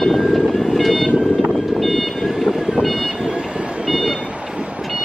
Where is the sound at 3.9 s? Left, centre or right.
Centre.